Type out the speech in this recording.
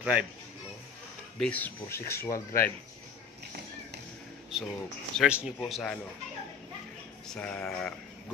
Drive, no? Base for sexual drive. So, search niyo po sa ano, sa